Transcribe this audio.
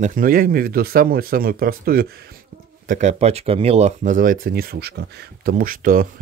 Но я имею в виду самую-самую простую, такая пачка мела называется несушка, потому что